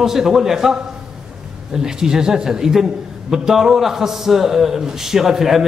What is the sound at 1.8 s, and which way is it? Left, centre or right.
A man's voice, centre.